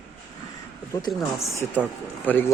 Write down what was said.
До 13 так, по регламенту.